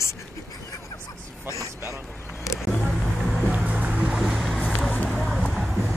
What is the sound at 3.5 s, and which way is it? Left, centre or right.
Music, centre.